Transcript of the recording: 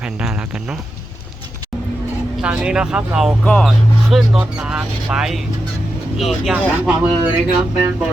พนด้าแล้วกันเนาะ ตอนนี้นะครับเราก็ขึ้นรถรางไป อีกอย่าง ด้านขวามือนะครับเป็น